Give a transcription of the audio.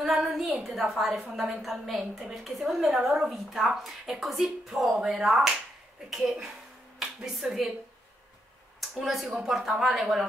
Non hanno niente da fare fondamentalmente, perché secondo me la loro vita è così povera, perché visto che uno si comporta male con